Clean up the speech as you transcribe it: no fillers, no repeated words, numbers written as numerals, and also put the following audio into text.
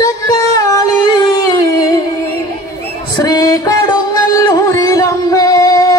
Kali Shri കൊടുങ്ങല്ലൂരിലമ്മേ.